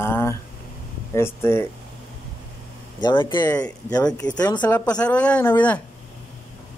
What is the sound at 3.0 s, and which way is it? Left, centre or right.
Speech, centre.